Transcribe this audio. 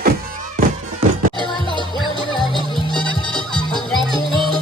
Everyone that you're in love with me. Congratulations.